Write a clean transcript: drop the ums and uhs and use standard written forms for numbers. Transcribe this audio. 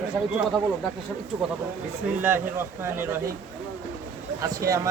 একটু কথা বলুন ডাক্তার সাহেব, একটু কথা বলুন। বিসমিল্লাহির রহমানির রহিম। আজকে।